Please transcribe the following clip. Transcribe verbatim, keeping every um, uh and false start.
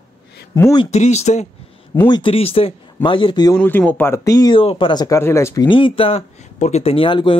Muy triste, muy triste. Mayer pidió un último partido para sacarse la espinita, porque tenía algo.